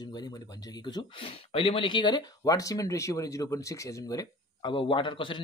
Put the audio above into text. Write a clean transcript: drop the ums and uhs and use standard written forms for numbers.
गर्ने मैले भनिसकेको छु। अहिले मैले के गरेँ, water cement ratio मैले 0.6 एज्युम गरेँ। अब वाटर कसरी?